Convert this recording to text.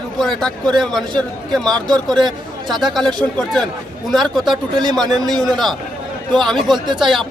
উপর অ্যাটাক করে মানুষেরকে মারধর করে চাঁদা কালেকশন করছেন, উনার কথা টোটালি মানেননি উনারা। তো আমি বলতে চাই।